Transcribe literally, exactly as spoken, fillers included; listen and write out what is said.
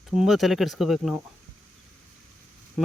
ತುಂಬ ತಲೆ ಕೆಡಿಸ್ಕೋಬೇಕು ನಾವು.